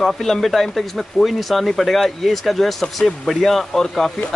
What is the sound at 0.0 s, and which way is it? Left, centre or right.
Speech, centre.